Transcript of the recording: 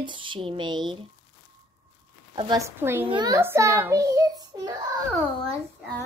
She made of us playing in the snow. Snow.